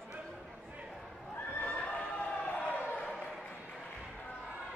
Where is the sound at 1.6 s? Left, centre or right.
Left.